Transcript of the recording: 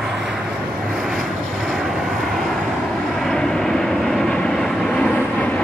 (no speech)